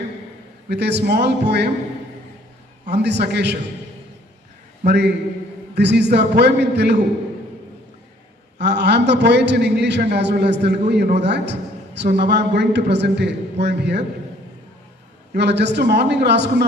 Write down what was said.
With a small poem on this occasion. మరి this is the poem in Telugu. I am the poet in English and as well as Telugu, you know that. So now I am going to present a poem here. ఇవాళ just morning రాసుకున్నాను.